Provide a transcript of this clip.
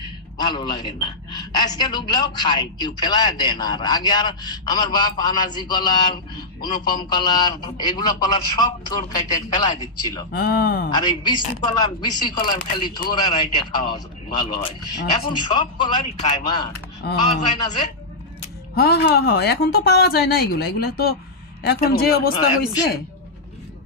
ভালো লাগে না। আজকাল ওগুলাও খায়, কেউ ফেলায় দেয় না। আর আগে আর আমার বাপ আনাজি কলার, অনুপম কলার, এগুলো কলার সব থোর কাইটে ফেলায় দিচ্ছিল। আর এই বিসি কলার খালি থোর আর আইটে খাওয়া ভালো হয়। এখন সব কলারই খায় মা, পাওয়া যায় না যে। হ্যাঁ হ্যাঁ হ্যাঁ, এখন তো পাওয়া যায় না এগুলা, এগুলা তো এখন যে অবস্থা হইছে।